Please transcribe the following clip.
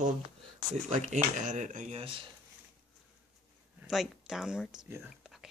Hold it, like aim at it, I guess. Like downwards? Yeah. Okay.